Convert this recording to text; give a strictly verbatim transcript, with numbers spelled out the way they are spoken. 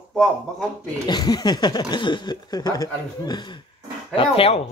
ป้อมผักหอมปี ผักอัน ผักแพ้ว.